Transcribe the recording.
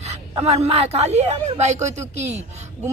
আমার মা খালি আমার ভাই কইতো কি।